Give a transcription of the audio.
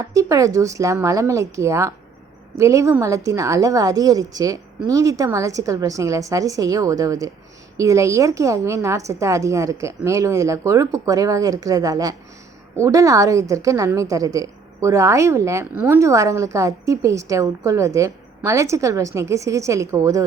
அத்திப்பழ ஜூஸில் மலமிளக்கியா விளைவு மலத்தின் அளவை அதிகரித்து நீடித்த மலச்சிக்கல் பிரச்சனைகளை சரி செய்ய உதவுது. இதில் இயற்கையாகவே நார்ச்சத்து அதிகம் இருக்குது. மேலும் இதில் கொழுப்பு குறைவாக இருக்கிறதால உடல் ஆரோக்கியத்திற்கு நன்மை தருது. ஒரு ஆய்வில் 3 வாரங்களுக்கு அத்தி பேஸ்ட்டை உட்கொள்வது மலச்சிக்கல் பிரச்சனைக்கு சிகிச்சை அளிக்க உதவுது.